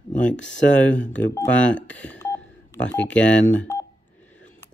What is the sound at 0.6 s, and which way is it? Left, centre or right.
Speech, centre.